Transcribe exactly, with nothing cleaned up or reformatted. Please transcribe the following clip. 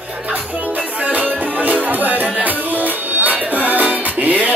Yeah.